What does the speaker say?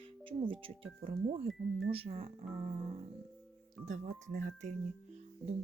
Чому відчуття перемоги вам може давати негативні думки?